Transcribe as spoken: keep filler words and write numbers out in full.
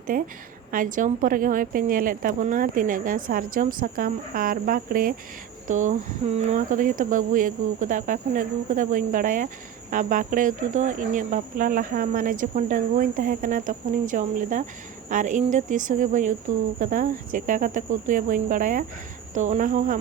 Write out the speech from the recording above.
ᱛᱮ᱾ ᱟᱨ ᱡᱚᱢ ᱯᱚᱨᱮ ᱜᱮ ᱱᱚᱜᱼᱚᱭ ᱯᱮ ᱧᱮᱞᱮᱫ ᱛᱟᱵᱚᱱᱟ ᱛᱤᱱᱟᱹᱜ ᱜᱟᱱ ᱥᱟᱨᱡᱚᱢ ᱥᱟᱠᱟᱢ ᱟᱨ ᱵᱟᱠᱲᱮ᱾ ᱛᱚ ᱱᱚᱣᱟ ᱠᱚᱫᱚ ᱡᱚᱛᱚ ᱵᱟᱹᱵᱩᱭ ᱟᱹᱜᱩ ᱠᱟᱫᱟ, ᱚᱠᱟ ᱠᱷᱚᱱᱮ ᱟᱹᱜᱩ ᱠᱟᱫᱟ ᱵᱟᱹᱧ ᱵᱟᱲᱟᱭᱟ᱾ ᱟᱨ ᱵᱟᱠᱲᱮ ᱩᱛᱩ ᱫᱚ ᱤᱧᱟᱹᱜ ᱵᱟᱯᱞᱟ ᱞᱟᱦᱟ, ᱢᱟᱱᱮ ᱡᱚᱠᱷᱚᱱ ᱰᱟᱺᱜᱩᱣᱟᱹᱧ ᱛᱟᱦᱮᱸ ᱠᱟᱱᱟ ᱛᱚᱠᱷᱚᱱᱤᱧ ᱡᱚᱢ ᱞᱮᱫᱟ᱾ ᱟᱨ ᱤᱧ ᱫᱚ ᱛᱤᱥ ᱦᱚᱸ ᱜᱮ ᱵᱟᱹᱧ ᱩᱛᱩ ᱠᱟᱫᱟ, ᱪᱮᱫᱠᱟ ᱠᱟᱛᱮ ᱠᱚ ᱩᱛᱩᱭᱟ ᱵᱟᱹᱧ ᱵᱟᱲᱟᱭᱟ᱾ ᱛᱚ ᱚᱱᱟ ᱦᱚᱸ ᱦᱟᱸᱜ᱾